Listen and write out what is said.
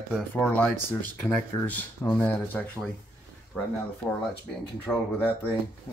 The floor lights, there's connectors on that. It's actually, right now the floor light's being controlled with that thing.